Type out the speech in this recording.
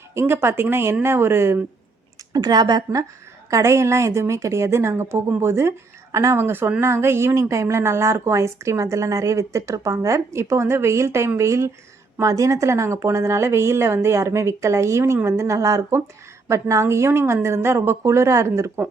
இங்கே பார்த்தீங்கன்னா என்ன ஒரு ட்ராபேக்னால் கடையெல்லாம் எதுவுமே கிடையாது நாங்கள் போகும்போது. ஆனால் அவங்க சொன்னாங்க ஈவினிங் டைமில் நல்லாயிருக்கும் ஐஸ்கிரீம் அதெல்லாம் நிறைய விற்றுட்ருப்பாங்க. இப்போ வந்து வெயில் டைம், வெயில் மதியானத்தில் நாங்கள் போனதுனால வெயிலில் வந்து யாருமே விற்கலை. ஈவினிங் வந்து நல்லாயிருக்கும். பட் நாங்கள் ஈவினிங் வந்திருந்தால் ரொம்ப குளிராக இருந்திருக்கும்.